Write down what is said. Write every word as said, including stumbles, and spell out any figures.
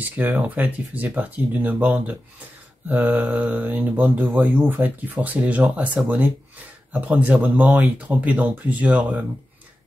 Puisque en fait, il faisait partie d'une bande, euh, une bande de voyous en fait, qui forçait les gens à s'abonner, à prendre des abonnements. Il trempait dans plusieurs euh,